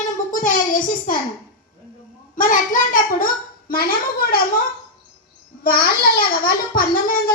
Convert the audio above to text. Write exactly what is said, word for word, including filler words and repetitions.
Book తయారు చేసి ఇస్తాను. మరి అట్లాంటప్పుడు మనము కూడా వాళ్ళలాగా, వాళ్ళు పంతొమ్మిది వందల.